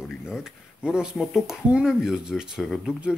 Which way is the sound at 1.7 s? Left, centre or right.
Centre.